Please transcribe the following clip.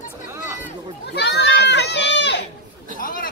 공격을 무력화시킵니다.